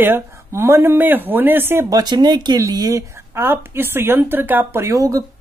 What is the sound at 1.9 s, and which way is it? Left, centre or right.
Speech, right.